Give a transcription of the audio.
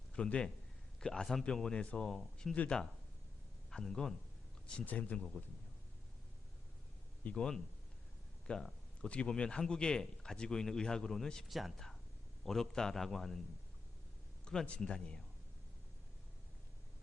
그런데 그 아산병원에서 힘들다 하는 건 진짜 힘든 거거든요. 이건 그러니까 어떻게 보면 한국에 가지고 있는 의학으로는 쉽지 않다, 어렵다라고 하는 그런 진단이에요.